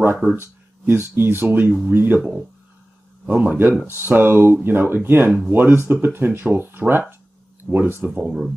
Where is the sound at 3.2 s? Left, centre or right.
Right.